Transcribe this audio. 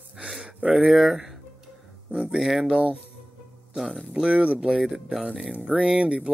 Right here with the handle done in blue, the blade done in green.